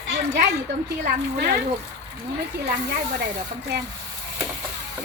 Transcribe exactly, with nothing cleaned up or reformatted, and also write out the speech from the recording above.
รุ่นยายนี่ต้องขี่หลังหนูแล้วลูกหนูไม่ขี่หลังยายบ่ได้ดอกคำแพง